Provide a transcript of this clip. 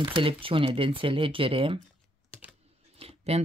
Înțelepciune, de înțelegere. Pentru